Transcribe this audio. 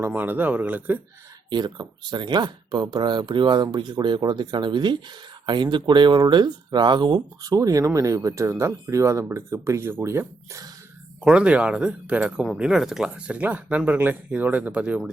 குணமானது அவர்களுக்கு இருக்கும். சரிங்களா? இப்போ பிடிவாதம் பிடிக்கக்கூடிய குழந்தைக்கான விதி 5 குடையவரோடு ராகுவும் சூரியனும் இணைவு பெற்றிருந்தால் பிடிவாதம் பிடிக்கக்கூடிய குழந்தையானது பிறக்கும் அப்படின்னு எடுத்துக்கலாம். சரிங்களா நண்பர்களே? இதோட இந்த பதிவை.